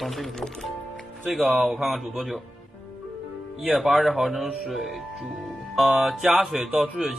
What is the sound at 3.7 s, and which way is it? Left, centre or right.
Speech, centre.